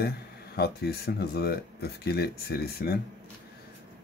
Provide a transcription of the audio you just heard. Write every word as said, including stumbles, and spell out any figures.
Hot Wheels'in Hızlı ve Öfkeli serisinin.